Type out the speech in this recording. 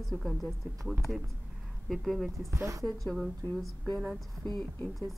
You can just put it. The payment strategy, you're going to use penalty fee, interest.